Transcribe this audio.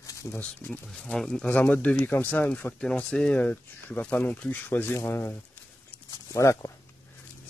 Dans un mode de vie comme ça, une fois que tu es lancé, tu vas pas non plus choisir. Voilà quoi.